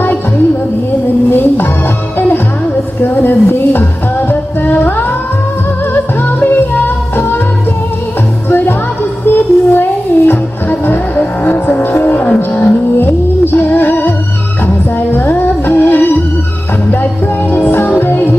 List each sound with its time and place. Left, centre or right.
1.3 s music: left
3.0 s speech: left
4.3 s music: left
8.5 s music: left
15.1 s music: left